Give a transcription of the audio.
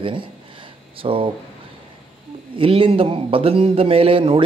ಇದ್ದೀನಿ. ಸೊ ಇಲ್ಲಿಂದ ಬಂದ ಮೇಲೆ ನೋಡಿ.